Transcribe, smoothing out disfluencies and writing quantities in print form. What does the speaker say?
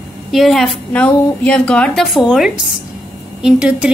You have got the folds into three.